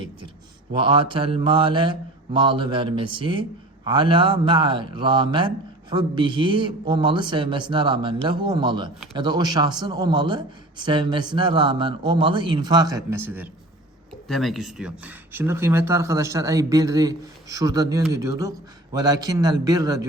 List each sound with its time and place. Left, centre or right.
0.7 s a man's voice: centre